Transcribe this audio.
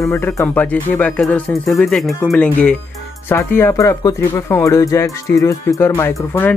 Compass जैसे बाकी other sensor भी देखने को मिलेंगे। साथ ही यहाँ पर आपको 3.5 audio jack, stereo speaker, microphone and